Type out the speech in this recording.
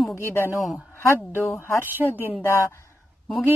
ಮುಗಿದನು. ಹದ್ದು ಹರ್ಷದಿಂದ.